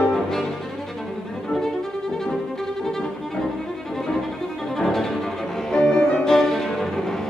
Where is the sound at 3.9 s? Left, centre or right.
Centre.